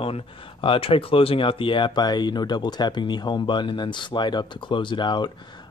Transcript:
Try closing out the app by double tapping the home button and then slide up to close it out.